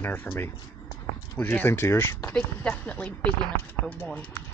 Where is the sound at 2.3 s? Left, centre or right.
Centre.